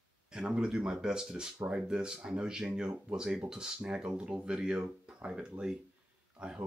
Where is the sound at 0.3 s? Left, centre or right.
Centre.